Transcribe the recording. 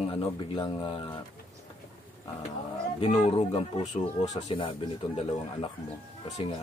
Biglang dinurog ang puso ko sa sinabi nitong dalawang anak mo. Kasi nga,